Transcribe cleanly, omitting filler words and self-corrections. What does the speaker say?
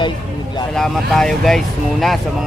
Salamat tayo guys muna sa mga